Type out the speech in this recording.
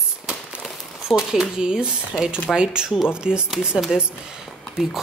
4 kgs. I had to buy two of this, this and this, because.